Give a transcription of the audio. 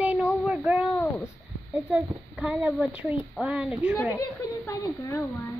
They know we're girls. It's a kind of a treat and a trick. Maybe they couldn't find a girl one.